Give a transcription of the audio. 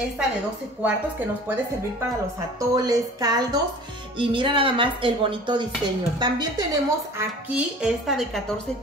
Esta de 12 cuartos que nos puede servir para los atoles, caldos. Y mira nada más el bonito diseño. También tenemos aquí esta de 14